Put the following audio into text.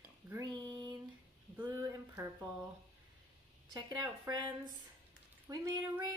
Green, blue, and purple. Check it out, friends. We made a rainbow.